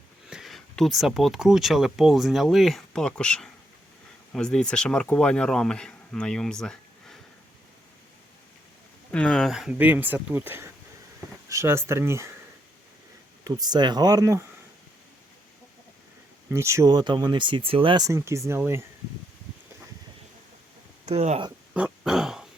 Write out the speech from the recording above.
Тут все пооткручували, пол зняли також. Ось дивіться, ще маркування рами на ЮМЗ. Дивимося тут шестерні. Тут все гарно. Нічого там, вони всі цілесенькі зняли. Так.